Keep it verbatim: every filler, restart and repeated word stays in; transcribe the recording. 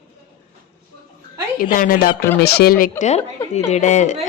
ഇതാണ് doctor Michel Victor, ദീദിയുടെ.